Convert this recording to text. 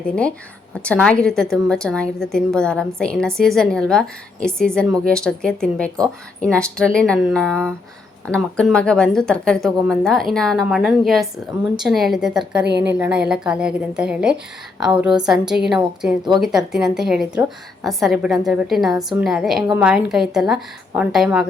ಇದ್ದೀನಿ. ಚೆನ್ನಾಗಿರುತ್ತೆ, ತುಂಬ ಚೆನ್ನಾಗಿರುತ್ತೆ, ತಿನ್ಬೋದು ಆರಾಮ್ಸೆ. ಇನ್ನು ಸೀಸನ್ ಅಲ್ವಾ, ಈ ಸೀಸನ್ ಮುಗಿಯೋಷ್ಟೊತ್ತಿಗೆ ತಿನ್ನಬೇಕು. ಇನ್ನು ಅಷ್ಟರಲ್ಲಿ ನಮ್ಮ ಅಕ್ಕನ ಮಗ ಬಂದು ತರಕಾರಿ ತೊಗೊಂಬಂದ. ಇನ್ನು ನಮ್ಮ ಅಣ್ಣನಿಗೆ ಮುಂಚೆನೇ ಹೇಳಿದ್ದೆ, ತರಕಾರಿ ಏನಿಲ್ಲಣ್ಣ, ಎಲ್ಲ ಖಾಲಿಯಾಗಿದೆ ಅಂತ ಹೇಳಿ. ಅವರು ಸಂಜೆಗೆ ನಾವು ಹೋಗ್ತೀನಿ, ಹೋಗಿ ತರ್ತೀನಿ ಅಂತ ಹೇಳಿದರು. ಸರಿ ಬಿಡು ಅಂತ ಹೇಳ್ಬಿಟ್ಟು ನಾನು ಸುಮ್ಮನೆ ಆದೆ. ಹೆಂಗೋ ಮಾವಿನಕಾಯಿ ಇತ್ತಲ್ಲ, ಒನ್ ಟೈಮ್ ಆಗುತ್ತೆ.